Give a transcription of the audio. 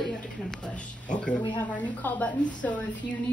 You have to kind of push. Okay. And we have our new call buttons, so if you need